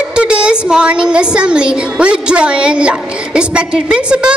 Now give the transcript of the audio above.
Today's morning assembly with joy and light. Respected Principal,